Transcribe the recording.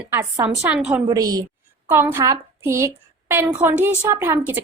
อัสสัมชัญธนบุรี กองทัพ พีค เป็นคนที่ชอบทำกิจ